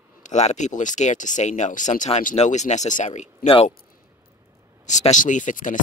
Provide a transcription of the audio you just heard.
A lot of people are scared to say no. Sometimes no is necessary. No. Especially if it's going to